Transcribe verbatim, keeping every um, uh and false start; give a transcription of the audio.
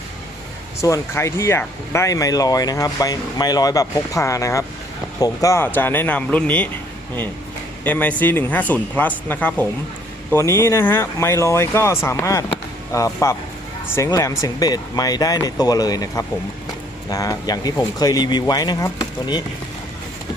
ส่วนใครที่อยากได้ไมค์ลอยนะครับไมค์ลอยแบบพกพานะครับ ผมก็จะแนะนำรุ่นนี้นี่ MIC หนึ่งห้าศูนย์ plus นะครับผม ตัวนี้นะฮะไมค์ลอยก็สามารถเอ่อปรับเสียงแหลมเสียงเบสไมค์ได้ในตัวเลยนะครับผม นะฮะอย่างที่ผมเคยรีวิวไว้นะครับ ตัวนี้